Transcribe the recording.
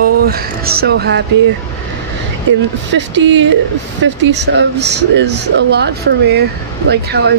So happy. And 50 subs is a lot for me, like how I